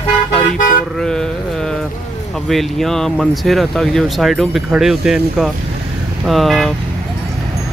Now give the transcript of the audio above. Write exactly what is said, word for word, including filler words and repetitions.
हरीपुर, हवेलियाँ, मनसेरा तक जो साइडों पे खड़े होते हैं इनका। आ,